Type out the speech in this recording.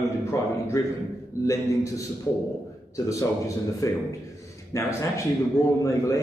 And privately driven, lending to support to the soldiers in the field. Now, it's actually the Royal Naval